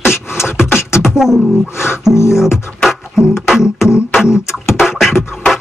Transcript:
Yeah.